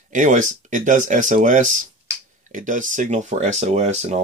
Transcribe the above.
Anyways, it does SOS. It does signal for SOS and all.